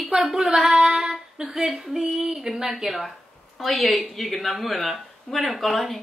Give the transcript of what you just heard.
ကွၢ်တဘူၣ်လၢၤဘၣ်, နဃ့သံကနၣ်ကဲလၢၤဘၣ်. အဝဲယကနၣ်မုာ်နီၤ, မုၢ်န့ၣ်ကီလီၤန့ၣ်.